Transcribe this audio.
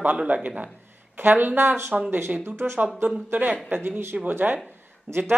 ভালো লাগে না। খেলনা আর সন্দেশ এই দুটো শব্দের ভিতরে একটা জিনিসই বোঝায়, যেটা।